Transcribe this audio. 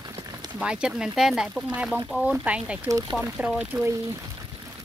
សប្បាយចិត្តមែនទែនដែលពុកម៉ែបងប្អូនតែងតែជួយគាំទ្រជួយ។